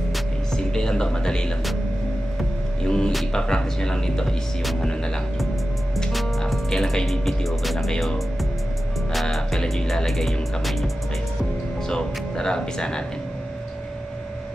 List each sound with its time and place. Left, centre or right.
0.5 s speech: centre
2.8 s speech: centre
6.5 s speech: centre
9.1 s speech: centre
11.9 s speech: centre